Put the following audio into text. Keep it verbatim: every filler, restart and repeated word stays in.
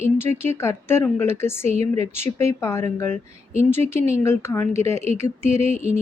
இன்றைக்குக் கர்த்தர் உங்களுக்குச் செய்யும் இரட்சிப்பைப் பாருங்கள். இன்றைக்கு நீங்கள் காண்கிற எகிப்தியரை இனி.